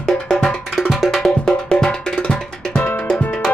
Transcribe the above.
(no speech)